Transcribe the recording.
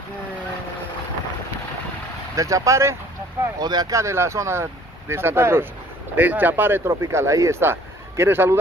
¿Del Chapare? ¿O de acá de la zona de Santa Cruz? Del Chapare tropical, ahí está. ¿Quiere saludar?